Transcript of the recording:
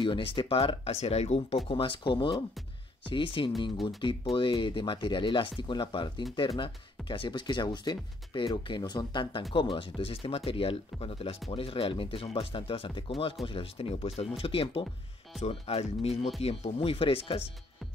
En este par hacer algo un poco más cómodo, ¿sí? Sin ningún tipo de material elástico en la parte interna que hace pues que se ajusten, pero que no son tan, tan cómodas. Entonces este material, cuando te las pones, realmente son bastante, bastante cómodas, como si las hubieses tenido puestas mucho tiempo. Son al mismo tiempo muy frescas.